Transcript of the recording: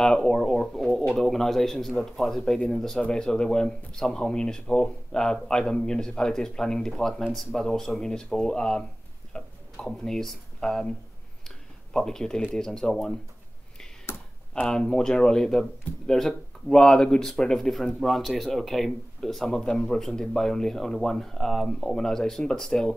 Or the organizations that participated in the survey, so they were somehow municipal, either municipalities, planning departments, but also municipal companies, public utilities, and so on. And more generally, there's a rather good spread of different branches. Okay, some of them represented by only one organization, but still.